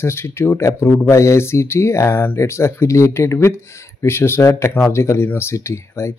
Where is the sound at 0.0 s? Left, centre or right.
Left.